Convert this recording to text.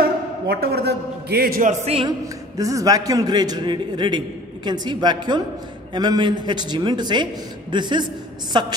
Whatever the gauge you are seeing, this is vacuum gauge reading. You can see vacuum mmHg, mean to say this is suction.